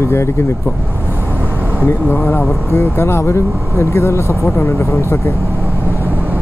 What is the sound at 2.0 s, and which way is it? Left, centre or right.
Speech, left.